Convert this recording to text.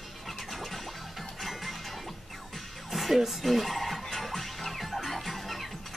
Seriously.